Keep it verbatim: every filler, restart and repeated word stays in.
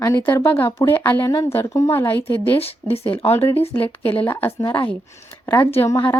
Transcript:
आणि तर बघा, पुढे आल्यानंतर तुम्हाला इथे देश दिसेल, ऑलरेडी सिलेक्ट केलेला असणार आहे. राज्य महाराष्ट्र.